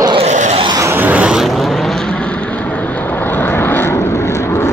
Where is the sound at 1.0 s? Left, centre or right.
Right.